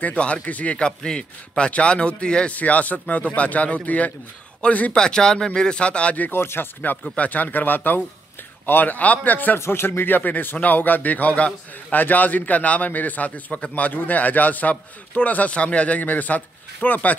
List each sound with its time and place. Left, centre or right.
0.0 s a man's voice: left
6.3 s speech: left
7.2 s a man's voice: left
9.6 s a man's voice: left